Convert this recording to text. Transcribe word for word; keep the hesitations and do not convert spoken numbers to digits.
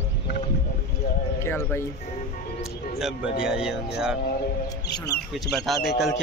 क्या हाल भाई? सब बढ़िया ही होंगे यार। सुना। कुछ बता दे कल।